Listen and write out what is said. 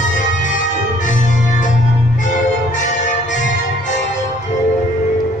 (no speech)